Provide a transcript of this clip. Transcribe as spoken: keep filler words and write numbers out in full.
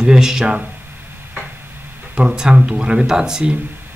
dwieście procent grawitacji.